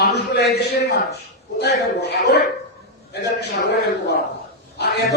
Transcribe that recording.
মানুষগুলো এই দেশের মানুষ, কোথায় ফেলবো? সাগরে? এদেরকে সাগরে ফেলতে পারবো না। আর এত